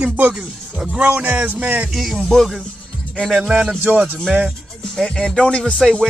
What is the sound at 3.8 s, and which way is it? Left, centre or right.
Speech, right.